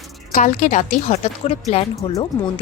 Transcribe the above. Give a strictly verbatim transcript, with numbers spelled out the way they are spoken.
কালকে রাতে হঠাৎ করে প্ল্যান হলো মন্দির।